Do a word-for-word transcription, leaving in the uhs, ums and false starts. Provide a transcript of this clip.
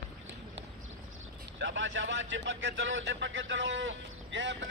शाबाश शाबाश, चिपक के चलो चिपक के चलो। ये।